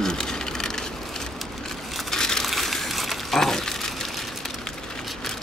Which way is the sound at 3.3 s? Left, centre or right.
Centre.